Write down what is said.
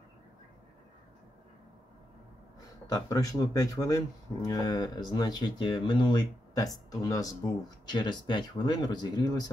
Так, пройшло 5 хвилин. Значить, минулий тест у нас був через 5 хвилин, розігрілося.